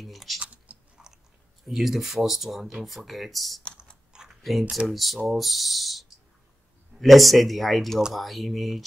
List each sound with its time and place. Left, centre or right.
0.0 s speech: centre
0.4 s typing: right
1.6 s speech: centre
4.3 s a sound: centre
4.8 s speech: centre